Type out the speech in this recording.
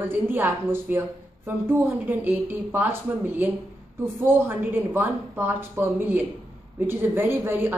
In the atmosphere from 280 parts per million to 401 parts per million, which is a very, very